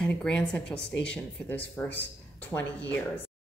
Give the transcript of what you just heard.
Kind of Grand Central Station for those first 20 years.